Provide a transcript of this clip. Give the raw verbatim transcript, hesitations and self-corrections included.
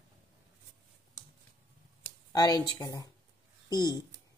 Orange color. P.